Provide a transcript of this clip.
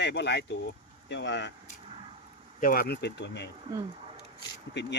ได้บ่หลายตัวแต่ว่ามันเป็นตัวใหญ่ มันเป็น